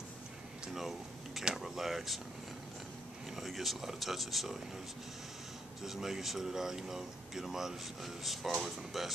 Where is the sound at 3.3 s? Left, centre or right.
Centre.